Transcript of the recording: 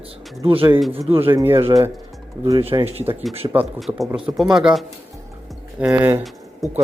W dużej mierze, w dużej części takich przypadków to po prostu pomaga. Układ.